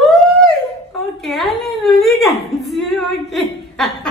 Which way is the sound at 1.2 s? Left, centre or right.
Centre.